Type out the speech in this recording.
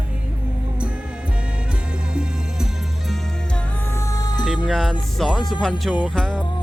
ทีมงานสอนสุพรรณโชว์ครับ